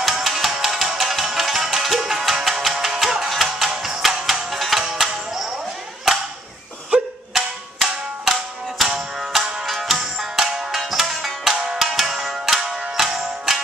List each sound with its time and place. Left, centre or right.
0.0 s music: centre
6.9 s music: right
7.3 s music: centre